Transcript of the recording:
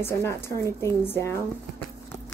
Are not turning things down.